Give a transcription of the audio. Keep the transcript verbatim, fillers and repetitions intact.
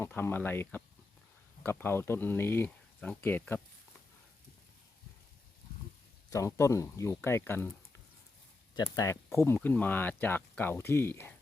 ทำอะไรครับ กะเพราต้นนี้สังเกตครับ สองต้นอยู่ใกล้กัน จะแตกพุ่มขึ้นมาจากเก่าที่